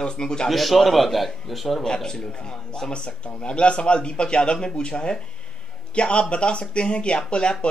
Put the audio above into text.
उसमें कुछ आ गया। Sure about that? You're sure about that? Absolutely, समझ सकता हूँ मैं। अगला सवाल दीपक यादव ने पूछा है, क्या आप बता सकते हैं कि एप्पल ऐप?